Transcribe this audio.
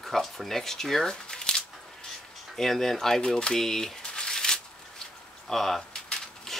Crop for next year. And then I will be